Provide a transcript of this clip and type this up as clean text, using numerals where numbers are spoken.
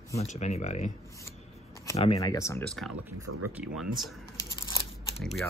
Much of anybody. I mean, I guess I'm just kind of looking for rookie ones. I think we got